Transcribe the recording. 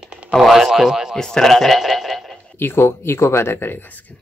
आवाज़ को इस तरह से इको पैदा करेगा इसके।